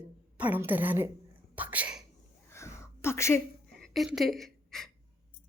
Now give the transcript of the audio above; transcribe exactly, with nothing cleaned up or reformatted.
പണം തരാൻ. പക്ഷേ പക്ഷേ എന്റെ.